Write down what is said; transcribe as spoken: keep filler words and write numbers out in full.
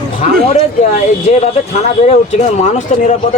ভাঙড়ে যেভাবে থানা বেড়ে উঠছে, কিন্তু মানুষ তো নিরাপত্তা।